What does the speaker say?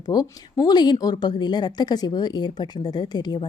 மூளையின் ஒரு பகுதியில் ரத்த கசிவு ஏற்பட்டிருந்தது தெரிய.